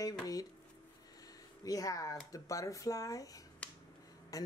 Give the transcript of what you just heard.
Read. We have the butterfly and